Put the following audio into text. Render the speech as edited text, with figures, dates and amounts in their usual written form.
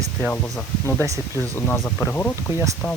Стояло за, ну, 10 плюс одна за перегородку я став.